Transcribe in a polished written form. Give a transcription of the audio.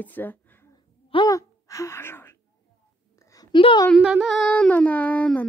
Ama. No, na na na na na.